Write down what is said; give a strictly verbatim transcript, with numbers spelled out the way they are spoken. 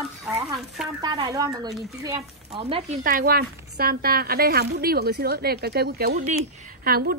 Đó, hàng Santa Đài Loan mọi người nhìn kỹ cho em. Đó, made in Taiwan, Santa. À đây hàng bút đi mọi người, xin lỗi, đây là cái cây bút kéo bút đi. Hàng bút.